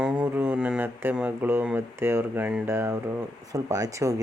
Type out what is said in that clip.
ಅವರು ನನ್ನ ಅತ್ತೆ ಮಗಳು ಮತ್ತು ಅವ್ರ ಗಂಡ ಅವರು ಸ್ವಲ್ಪ ಆಚೆ ಹೋಗಿ.